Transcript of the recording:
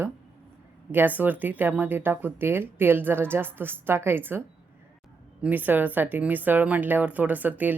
गॅसवरती, त्यामध्ये टाकू तेल. तेल जरा जास्तच टाकायचं मिसळसाठी. मिसळ म्हटल्यावर थोडंसं तेल.